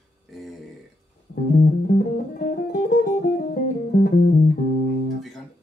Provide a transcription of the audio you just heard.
¿Se fijan?